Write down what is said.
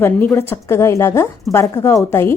ఇవన్నీ కూడా చక్కగా ఇలాగా బరకగా అవుతాయి.